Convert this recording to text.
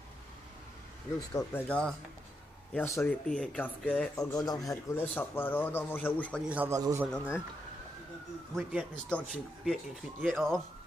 Lux Torpeda. Ja sobie piję kawkę, oglądam Herkulesa Poirot, no może łóżko nie za bardzo zrobione. Mój piękny storczyk pięknie kwitnie, o.